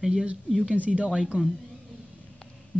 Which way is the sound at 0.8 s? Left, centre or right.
Right.